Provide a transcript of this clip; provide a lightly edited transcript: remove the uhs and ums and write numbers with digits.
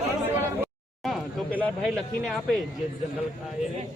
હા, તો પેલા ભાઈ લખીને આપે જે જંગલ એને.